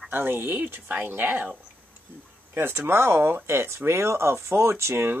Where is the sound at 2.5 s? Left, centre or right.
Right.